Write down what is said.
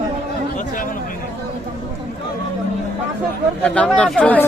এটা দাম দর চলছে।